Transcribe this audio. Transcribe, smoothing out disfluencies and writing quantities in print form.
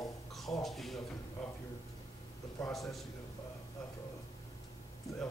Costing of the processing of the